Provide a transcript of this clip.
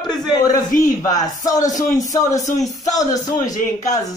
Presente. Ora viva! Saudações, saudações, saudações em casa.